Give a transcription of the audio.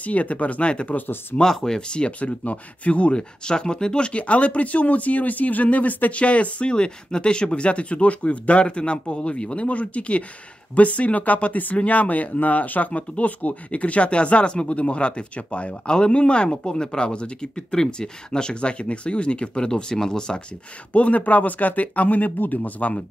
Росія тепер, знаєте, просто смахує всі абсолютно фігури з шахматної дошки, але при цьому у цій Росії вже не вистачає сили на те, щоб взяти цю дошку і вдарити нам по голові. Вони можуть тільки безсильно капати слюнями на шахматну доску і кричати: "А зараз ми будемо грати в Чапаєва". Але ми маємо повне право завдяки підтримці наших західних союзників, передовсім англосаксів, повне право сказати: "А ми не будемо з вами".